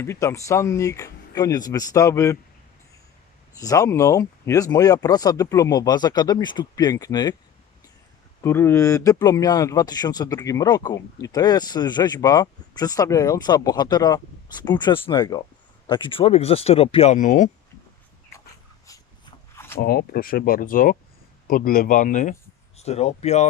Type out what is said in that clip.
Witam Sannik, koniec wystawy. Za mną jest moja praca dyplomowa z Akademii Sztuk Pięknych, który dyplom miałem w 2002 roku. I to jest rzeźba przedstawiająca bohatera współczesnego. Taki człowiek ze styropianu. O, proszę bardzo, podlewany styropian.